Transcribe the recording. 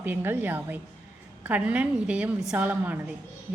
காப்பியங்கள் யாவை? கண்ணன் இதயம் விசாலமானது.